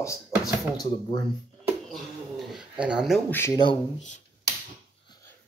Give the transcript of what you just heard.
It's full to the brim. And I know she knows.